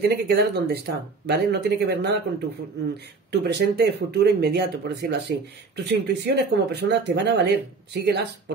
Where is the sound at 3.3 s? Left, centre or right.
Right.